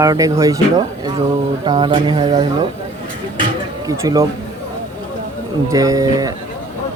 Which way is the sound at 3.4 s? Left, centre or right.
Centre.